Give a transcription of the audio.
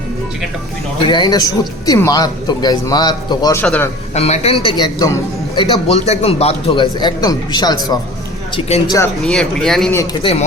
চিকেনটা খুবই নরম। বিরিয়ানিটা সত্যি মারাত্মক গাইজ, মারাত্মক অসাধারণ। আর মাটনটা কি একদম, এটা বলতে একদম বাধ্য গাইজ, একদম বিশাল সফট। চিকেন চাপ নিয়ে বিরিয়ানি নিয়ে খেতে।